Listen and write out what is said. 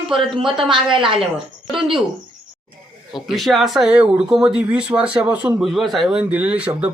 परत मतं मागायला आल्यावर कुठून देऊ? ओके. विषय असा आहे, हुडकोमध्ये 20 वर्षापासून भुजबळ साहेबांनी दिलेले शब्द.